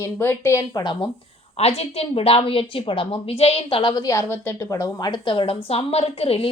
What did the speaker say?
வேட்டையன் படமும், அஜித்தின் விடாமுயற்சி படமும், விஜயின் தளபதி 68 படமும் அடுத்த வருடம் சம்மருக்கு ரிலீஸ்.